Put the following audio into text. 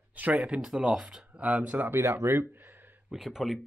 straight up into the loft. So that'll be that route. We could probably